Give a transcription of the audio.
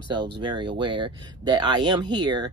Themselves very aware that I am here.